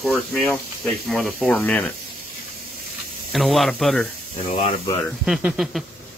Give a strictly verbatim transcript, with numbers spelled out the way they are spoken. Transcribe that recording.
Course meal takes more than four minutes. And a lot of butter. And a lot of butter.